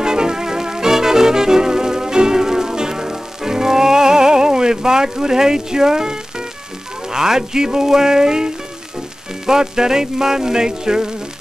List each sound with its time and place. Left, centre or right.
0.0 s music: right